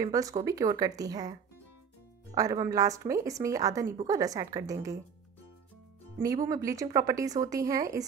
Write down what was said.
Pimples को भी cure करती है। और अब हम लास्ट में इसमें ये आधा नींबू का रस ऐड कर देंगे। नींबू में ब्लीचिंग प्रॉपर्टीज़ होती हैं,